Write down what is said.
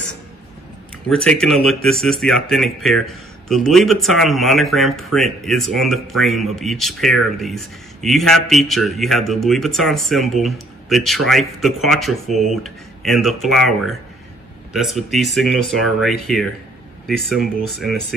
We're taking a look. This is the authentic pair. The Louis Vuitton monogram print is on the frame of each pair of these. You have featured, you have the Louis Vuitton symbol, the quatrefoil, and the flower. That's what these signals are right here. These symbols and the